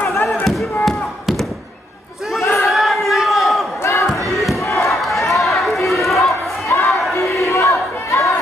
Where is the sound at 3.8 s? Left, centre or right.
Left.